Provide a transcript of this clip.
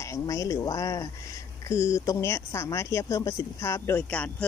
งไหมหรือว่า คือตรงเนี้ยสามารถที่จะเพิ่มประสิทธิภาพโดยการเพิ่ม